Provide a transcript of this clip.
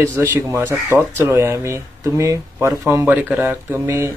जो शिगमो आसा तोच चलोया आमी. तुमी परफॉर्म बरें करात, तुमी.